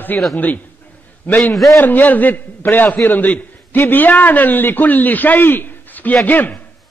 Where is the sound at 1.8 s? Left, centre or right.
Left.